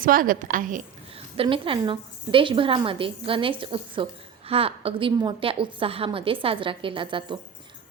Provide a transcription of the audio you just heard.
स्वागत आहे. तर मित्रांनो, देशभरामध्ये गणेश उत्सव हा अगदी मोठ्या उत्साहामध्ये साजरा केला जातो.